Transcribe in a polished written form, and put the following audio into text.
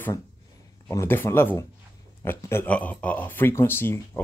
On a different level, a frequency, a